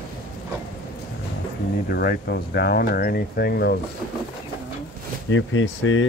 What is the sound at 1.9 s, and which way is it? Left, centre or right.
Speech, left.